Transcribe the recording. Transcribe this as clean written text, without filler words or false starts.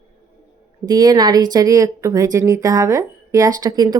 দিয়ে নাড়িয়ে চাড়িয়ে একটু ভেজে নিতে হবে। পেঁয়াজটা কিন্তু।